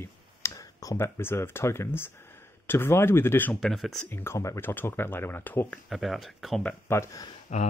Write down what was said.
Combat Reserve tokens to provide you with additional benefits in combat, which I'll talk about later when I talk about combat. But